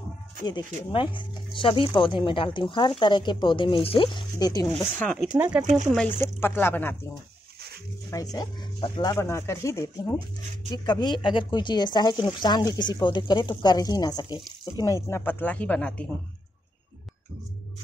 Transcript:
ये देखिए, मैं सभी पौधे में डालती हूँ, हर तरह के पौधे में इसे देती हूँ। बस हाँ, इतना करती हूँ कि मैं इसे पतला बनाती हूँ, मैं इसे पतला बनाकर ही देती हूँ कि कभी अगर कोई चीज़ ऐसा है कि नुकसान भी किसी पौधे करे तो कर ही ना सके, क्योंकि मैं इतना पतला ही बनाती हूँ।